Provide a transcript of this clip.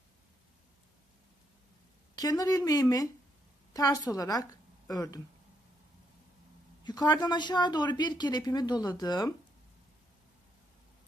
Kenar ilmeğimi ters olarak ördüm. Yukarıdan aşağı doğru bir kere ipimi doladım.